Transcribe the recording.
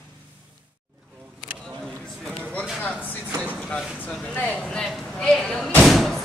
Gordana, sici neku karticu. Ne, ne. E, jel mi